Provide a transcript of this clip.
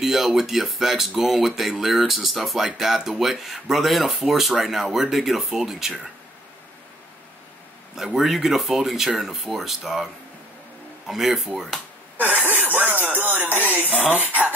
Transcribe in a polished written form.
With the effects going with their lyrics and stuff like that. The way, bro, they in a forest right now. Where'd they get a folding chair? Like, where you get a folding chair in the forest, dog? I'm here for it. What did you do to me? Uh-huh.